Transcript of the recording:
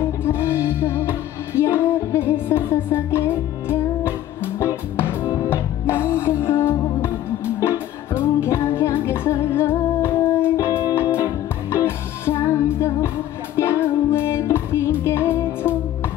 聽著葉仔沙沙沙个跳，𠊎感覺風輕輕个吹來，聽著鳥仔不停个唱。